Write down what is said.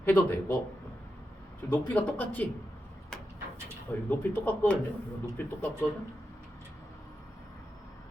해도 되고 지금 높이가 똑같지? 이거 높이 똑같거든요. 이거 높이 똑같거든.